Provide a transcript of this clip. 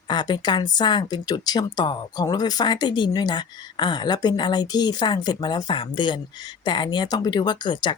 เป็นการสร้างเป็นจุดเชื่อมต่อของรถไฟฟ้าใต้ดินด้วยนะ แล้วเป็นอะไรที่สร้างเสร็จมาแล้ว 3 เดือน แต่อันเนี้ยต้องไปดูว่าเกิดจาก